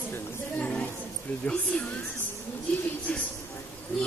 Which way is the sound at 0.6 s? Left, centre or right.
Centre.